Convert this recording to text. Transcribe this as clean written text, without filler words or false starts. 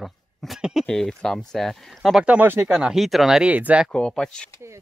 Hecam se. Ampak to moraš nekaj na hitro narediti, zdaj ko pač.